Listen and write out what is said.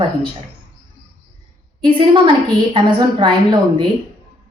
వహించారు. ఈ సినిమా మనకి అమెజాన్ ప్రైమ్లో ఉంది.